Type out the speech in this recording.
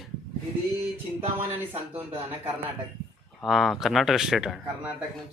ఇది చింతామణి అని సంత ఉంటుంది అన్న, కర్ణాటక. కర్ణాటక స్టేట్. కర్ణాటక నుంచి.